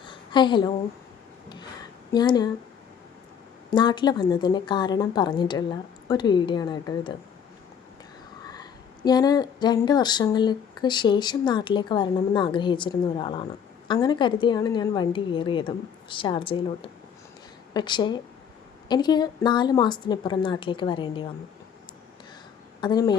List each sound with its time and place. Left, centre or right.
0.0 s a sound: centre
2.1 s a woman's voice: centre
3.7 s speech: centre
9.0 s speech: centre
22.8 s a woman's voice: centre